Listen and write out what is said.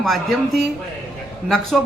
માધ્યમથી નકશો.